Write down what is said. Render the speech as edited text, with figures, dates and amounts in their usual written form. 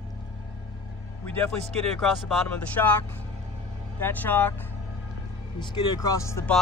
We definitely skidded across the bottom of the shock. That shock. We skidded across the